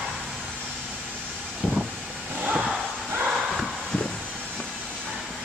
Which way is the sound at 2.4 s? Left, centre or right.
Right.